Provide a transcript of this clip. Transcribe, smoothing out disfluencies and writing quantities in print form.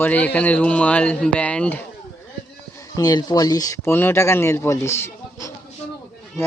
পরে এখানে রুমাল, band, nail polish, 15 টাকা নেল পলিশ।